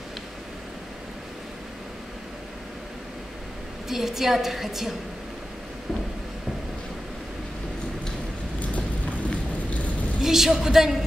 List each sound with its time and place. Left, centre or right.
3.9 s a woman's voice: centre
9.3 s a sound: left
10.2 s speech: centre